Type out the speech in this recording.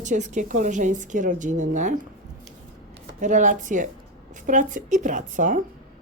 Przyjacielskie, koleżeńskie, rodzinne, relacje w pracy i praca.